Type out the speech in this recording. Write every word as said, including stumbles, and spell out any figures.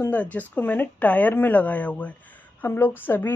सुंदर, जिसको मैंने टायर में लगाया हुआ है। हम लोग सभी।